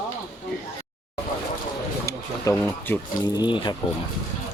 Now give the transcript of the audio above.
ตรงจุดนี้ครับผม